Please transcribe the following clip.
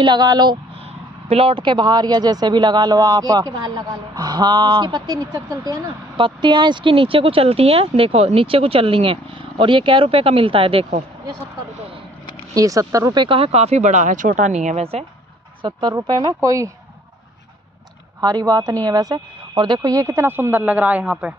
लगा लो प्लॉट के बाहर या जैसे भी लगा लो आप। गेट के बाहर लगा लो। हाँ। इसके पत्ते नीचे चलते हैं ना, पत्तियां इसकी नीचे को चलती हैं, देखो नीचे को चल रही हैं। और ये क्या रुपए का मिलता है? देखो ये 70 रुपए का। ये 70 रुपए का है, काफी बड़ा है, छोटा नहीं है वैसे। 70 रुपए में कोई हारी बात नहीं है वैसे। और देखो ये कितना सुंदर लग रहा है यहाँ पे।